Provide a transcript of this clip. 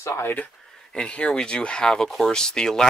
Side, and here we do have, of course, the